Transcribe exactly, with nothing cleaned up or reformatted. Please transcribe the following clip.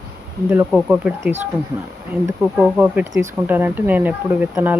ఇందులో కోకోపీట్ తీసుకుంటున్నాను. ఎందుకు కోకోపీట్ తీసుకుంటానంటే నేను ఎప్పుడు విత్తనాలు.